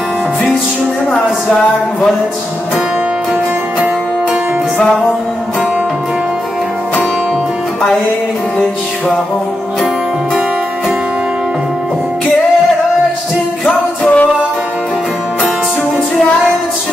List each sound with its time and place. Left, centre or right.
13.7 s music: left